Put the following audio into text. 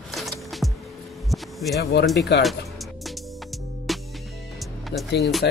We have warranty card. Nothing inside.